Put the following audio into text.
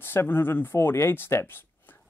748 steps.